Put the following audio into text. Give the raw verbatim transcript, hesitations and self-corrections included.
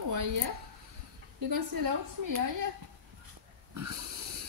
Are you? You're going to say hello to me, are you?